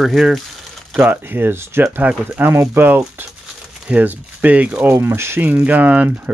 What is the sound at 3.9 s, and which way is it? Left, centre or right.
Speech, right.